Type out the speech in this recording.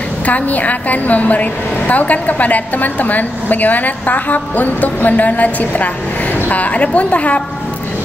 Kami akan memberitahukan kepada teman-teman bagaimana tahap untuk mendownload citra. Adapun tahap